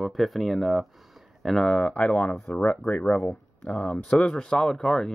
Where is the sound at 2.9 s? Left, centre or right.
Centre.